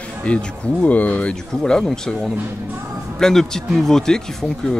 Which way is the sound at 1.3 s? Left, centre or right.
Centre.